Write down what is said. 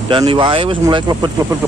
Dan iwake wis mulai klebet-klebet.